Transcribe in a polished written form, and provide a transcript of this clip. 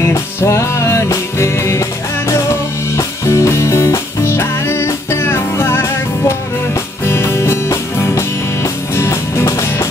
Sunny day, I know, shining down like water.